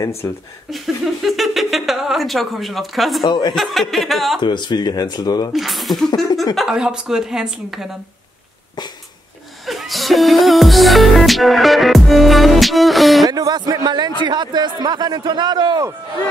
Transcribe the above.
Gehänselt. Ja. Den Joke habe ich schon oft gehört. Oh, echt? Ja. Du hast viel gehänselt, oder? Aber ich hab's gut hänseln können. Wenn du was mit Malenchi hattest, mach einen Tornado!